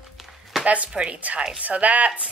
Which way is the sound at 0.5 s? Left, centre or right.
Centre.